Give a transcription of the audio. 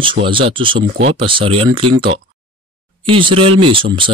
Chhuah zat chu 97 an tling tawh. Israel mi 70.